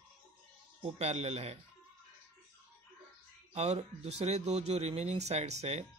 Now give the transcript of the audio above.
वो पैरेलल है और दूसरे दो जो रिमेनिंग साइड्स है।